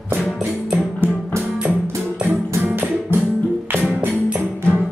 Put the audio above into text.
(no speech)